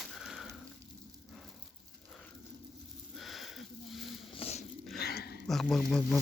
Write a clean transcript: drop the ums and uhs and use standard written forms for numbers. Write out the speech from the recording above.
Bak bak bak bak.